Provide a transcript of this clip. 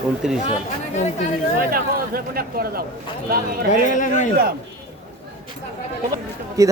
29 জন। গাড়ি। কি?